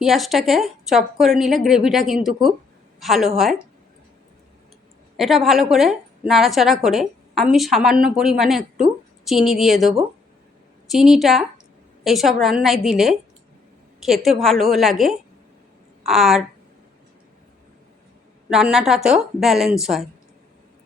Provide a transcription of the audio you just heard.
পেঁয়াজটাকে চপ করে নিলে গ্রেভিটা কিন্তু খুব ভালো হয়। এটা ভালো করে নাড়াচাড়া করে আমি সামান্য পরিমাণে একটু চিনি দিয়ে দেবো। চিনিটা এইসব রান্নায় দিলে খেতে ভালোও লাগে আর রান্নাটাতেও ব্যালেন্স হয়।